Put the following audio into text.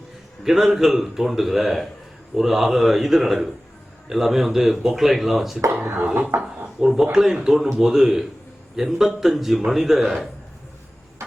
கிணறுகள் தோண்டுகிற ஒரு இது நடக்குது. எல்லாமே வந்து பொக்லைன்லாம் வச்சு தோண்டும் போது, ஒரு பொக்லைன் தோண்டும் போது 85 மனித